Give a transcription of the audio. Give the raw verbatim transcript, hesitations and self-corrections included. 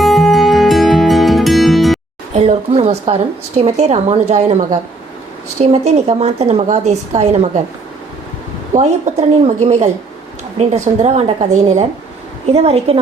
எல்லோருக்கும் நமஸ்காரம். ஸ்ரீமதே ராமானுஜாய நமக. ஸ்ரீமதே நிகமாந்த நமகா தேசிகாய நமக. வாயுபுத்திரனின் மகிமைகள் அப்படின்ற சுந்தரகாண்ட கதையினில இது வரைக்கும்.